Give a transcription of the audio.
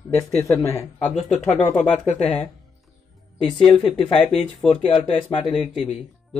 Description में है। अब दोस्तों थर्ड नंबर पर बात करते हैं TCL 55 inch 4K ultra smart LED TV।